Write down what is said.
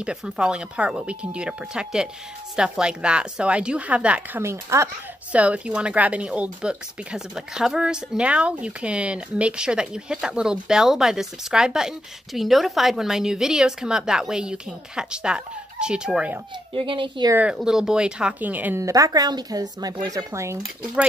It from falling apart, what we can do to protect it, stuff like that. So I do have that coming up. So if you want to grab any old books because of the covers now, you can make sure that you hit that little bell by the subscribe button to be notified when my new videos come up. That way you can catch that tutorial. You're going to hear little boy talking in the background because my boys are playing right